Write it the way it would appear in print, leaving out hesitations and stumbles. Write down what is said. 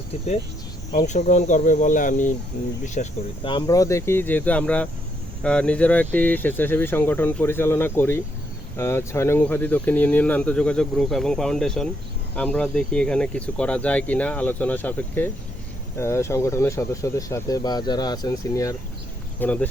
গোষ্ঠীতে অংশগ্রহণ করবে বলে আমি বিশ্বাস করি। তা আমরাও দেখি, যেহেতু আমরা নিজেরাও একটি স্বেচ্ছাসেবী সংগঠন পরিচালনা করি, ৬ নং উফাদি দক্ষিণ ইউনিয়ন আন্তঃযোগাযোগ গ্রুপ এবং ফাউন্ডেশন, আমরা দেখি এখানে কিছু করা যায় কিনা আলোচনা সাপেক্ষে সংগঠনের সদস্যদের সাথে বা যারা আছেন সিনিয়র ওনাদের।